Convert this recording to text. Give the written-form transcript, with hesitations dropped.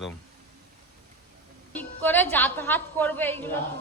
ঠিক করে যাতায়াত করবে এইগুলো।